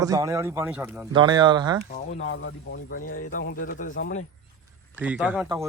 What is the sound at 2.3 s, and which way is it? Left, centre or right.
Speech, left.